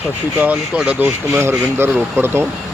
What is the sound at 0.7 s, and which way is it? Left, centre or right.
Speech, centre.